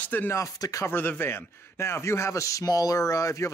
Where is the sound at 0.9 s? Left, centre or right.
Left.